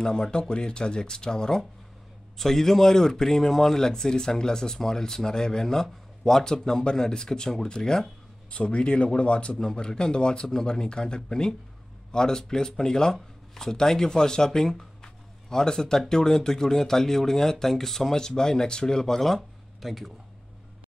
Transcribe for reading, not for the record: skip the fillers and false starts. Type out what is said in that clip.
மட்டும் courier charge extra வரும். So இது மாதிரி ஒரு ப்ரீமியமான luxury sunglasses models நிறைய வேணுன்னா வாட்ஸ்அப் நம்பர் நான் டிஸ்கிரிப்ஷன் கொடுத்துருக்கேன். ஸோ வீடியோவில் கூட வாட்ஸ்அப் நம்பர் இருக்குது. அந்த வாட்ஸ்அப் நம்பர் நீங்கள் கான்டாக்ட் பண்ணி ஆர்டர்ஸ் ப்ளேஸ் பண்ணிக்கலாம். So thank you for shopping. ஆர்டர்ஸை தட்டி விடுங்க, தூக்கி விடுங்க, தள்ளி விடுங்க. Thank you so much. Bye. Next வீடியோவில் பார்க்கலாம். Thank you.